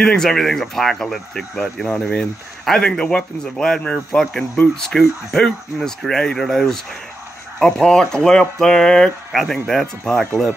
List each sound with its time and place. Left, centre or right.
0.0 s speech: centre